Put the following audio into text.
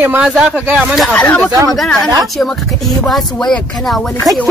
Ma za ka gaya mana abin da za mu magana ana ce maka ka ba su wayar, kana wani cewa.